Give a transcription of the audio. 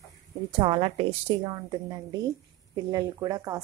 ఇది చాలా టేస్టీగా ఉంటుందండి. పిల్లలు కూడా కాస్త.